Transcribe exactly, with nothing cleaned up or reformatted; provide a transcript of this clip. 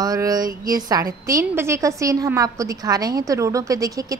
और ये साढ़े तीन बजे का सीन हम आपको दिखा रहे हैं। तो रोडों पे देखिए।